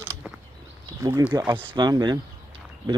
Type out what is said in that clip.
Bugünkü asistanım benim.